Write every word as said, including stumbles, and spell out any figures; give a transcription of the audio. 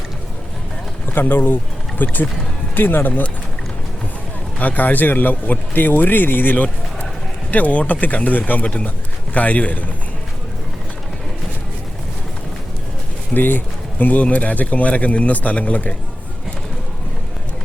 അപ്പോൾ കണ്ടോളൂ, ഇപ്പോൾ ചുറ്റി നടന്ന് ആ കാഴ്ചകളെല്ലാം ഒറ്റ ഒരു രീതിയിൽ ഒറ്റ ഓട്ടത്തിൽ കണ്ടു തീർക്കാൻ പറ്റുന്ന കാര്യമായിരുന്നു. ദേ മുമ്പ് വന്ന് രാജാക്കന്മാരൊക്കെ നിന്ന സ്ഥലങ്ങളൊക്കെ.